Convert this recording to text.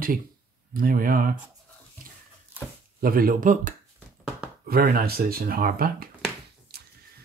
There we are. Lovely little book. Very nice that it's in hardback.